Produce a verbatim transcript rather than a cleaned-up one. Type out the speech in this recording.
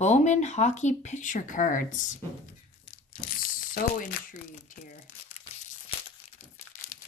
Bowman Hockey Picture Cards. So intrigued here.